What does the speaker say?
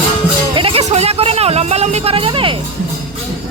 এটাকে সোজা করে নাও, লম্বা লম্বি করা যাবে।